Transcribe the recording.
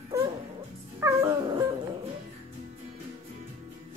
(no speech)